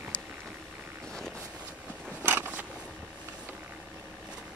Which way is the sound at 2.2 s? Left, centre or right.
Right.